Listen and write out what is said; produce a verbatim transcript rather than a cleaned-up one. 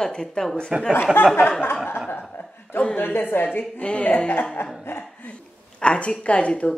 됐다고 생각이 안 들어요. 좀 덜 됐어야지. 예. 아직까지도.